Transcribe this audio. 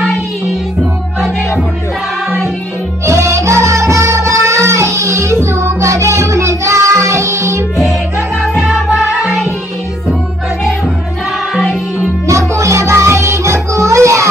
सुख देऊन जाई. एक गौराबाई सुख देऊन जाई. एक गौराबाई सुख देऊन जाई. नकुलबाई नकुल.